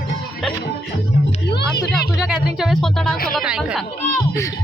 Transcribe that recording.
आणि तुझ्या गॅदरिंगच्या वेळेस कोणता डान्स होता ते पण सांग.